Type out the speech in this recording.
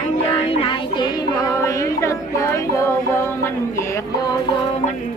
Giới này chỉ vô ý thức với vô vô minh diệt vô vô minh.